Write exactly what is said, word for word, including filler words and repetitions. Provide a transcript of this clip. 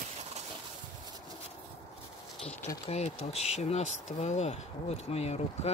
Вот такая толщина ствола. Вот моя рука.